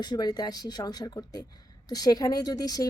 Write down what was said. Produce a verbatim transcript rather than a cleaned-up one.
শ্বশুরবাড়িতে আসি সংসার করতে। তো সেখানেই যদি সেই